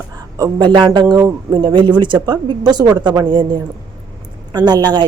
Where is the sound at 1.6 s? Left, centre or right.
Right.